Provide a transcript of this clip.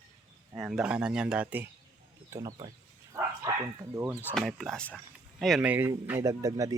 Ayan, daanan yan dati. Ito na part. Papunta doon sa may plaza. Ngayon, may dagdag na dito.